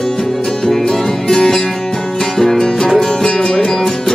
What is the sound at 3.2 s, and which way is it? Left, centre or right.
Music, left.